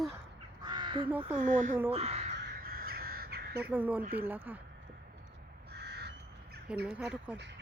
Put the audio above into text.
ดูนกนางนวลทางโน้น นกนางนวลบินแล้วค่ะ เห็นไหมคะทุกคน